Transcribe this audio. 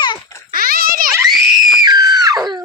6.